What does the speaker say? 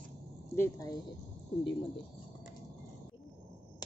देत आहे हे कुंडीमध्ये.